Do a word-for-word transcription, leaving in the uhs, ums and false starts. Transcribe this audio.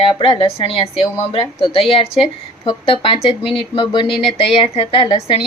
આપણા લસણિયા સેવ મમરા તો તૈયાર છે. ફક્ત પાંચ જ મિનિટમાં બનીને તૈયાર થતા લસણિયા.